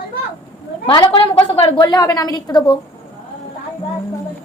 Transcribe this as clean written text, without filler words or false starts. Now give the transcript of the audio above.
ভালো করে মুখস্থ কর, বললে হবে না, আমি লিখতে দেবো।